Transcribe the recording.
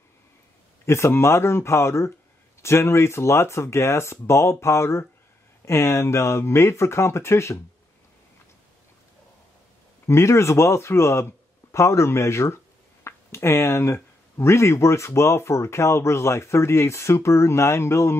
It's a modern powder, generates lots of gas, ball powder, and made for competition. Meters well through a powder measure and really works well for calibers like 38 Super, 9mm.